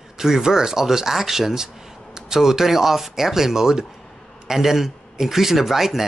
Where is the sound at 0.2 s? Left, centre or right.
Centre.